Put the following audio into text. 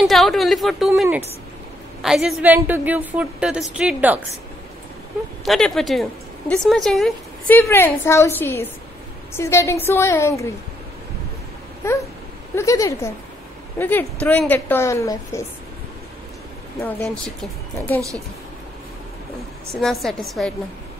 Went out only for 2 minutes. I just went to give food to the street dogs. What happened to you? This much angry? See friends, how she is. She's getting so angry. Huh? Look at that girl. Look at throwing that toy on my face. Now again she came. Again she came. She's not satisfied now.